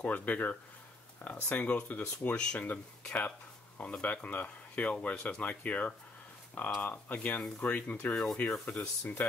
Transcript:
Course bigger. Same goes to the swoosh and the cap on the back on the heel where it says Nike Air. Again, great material here for this synthetic.